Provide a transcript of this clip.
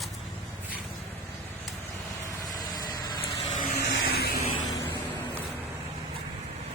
(no speech)